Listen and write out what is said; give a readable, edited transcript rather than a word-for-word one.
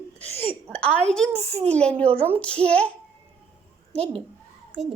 Ayrı bir sinirleniyorum ki. Ne diyeyim? Ne diyeyim?